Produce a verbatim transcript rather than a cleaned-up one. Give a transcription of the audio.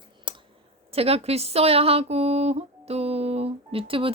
제가 글 써야 하고 또 유튜브.